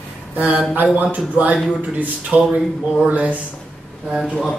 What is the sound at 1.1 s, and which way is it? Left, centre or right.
A man's voice, right.